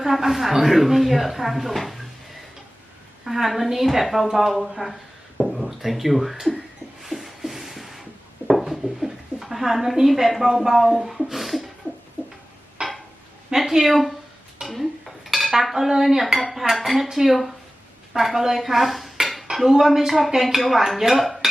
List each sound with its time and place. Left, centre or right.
0.1 s a woman's voice: centre
7.0 s rub: centre
8.6 s speech: centre
12.8 s dishes: right
13.6 s a woman's voice: centre
14.7 s dishes: centre
15.7 s a woman's voice: centre
16.2 s a woman's voice: centre
19.5 s dishes: right
19.8 s a woman's voice: centre
21.1 s dishes: centre